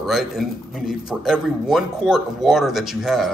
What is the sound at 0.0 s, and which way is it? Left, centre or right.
Speech, centre.